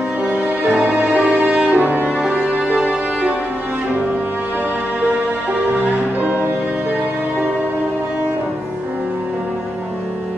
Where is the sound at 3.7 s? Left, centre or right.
Right.